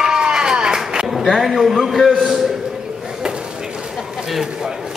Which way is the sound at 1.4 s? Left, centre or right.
Centre.